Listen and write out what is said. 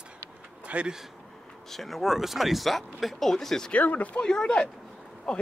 Tightest shit in the world. Is somebody sock? Oh, this is scary. What the fuck? You heard that? Oh,